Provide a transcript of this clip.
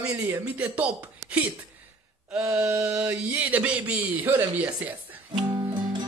Familie, mit der Top Hit. Jede Baby, hören wir es jetzt.